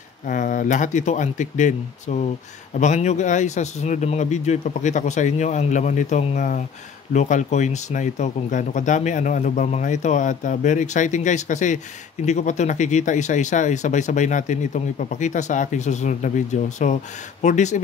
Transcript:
Lahat ito antique din. So abangan nyo guys sa susunod na mga video, ipapakita ko sa inyo ang laman nitong local coins na ito, kung gaano kadami, ano-ano ba mga ito. At very exciting guys kasi hindi ko pa ito nakikita isa-isa, sabay-sabay natin itong ipapakita sa aking susunod na video. So for this